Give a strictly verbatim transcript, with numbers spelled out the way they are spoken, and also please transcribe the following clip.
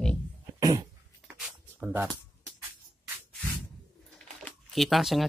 Nih. Bentar. Kita sengaja.